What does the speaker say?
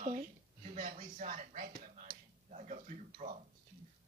Too bad we saw it in regular motion. I got bigger problems, Chief.